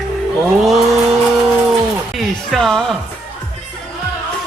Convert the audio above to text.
오, 시작.